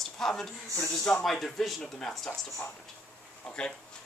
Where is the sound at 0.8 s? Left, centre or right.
Centre.